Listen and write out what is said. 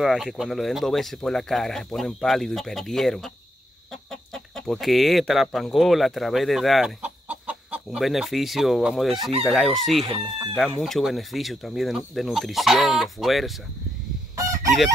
Que cuando lo den dos veces por la cara se ponen pálidos y perdieron. Porque esta, la pangola, a través de dar un beneficio, vamos a decir, da oxígeno, da mucho beneficio también de nutrición, de fuerza y de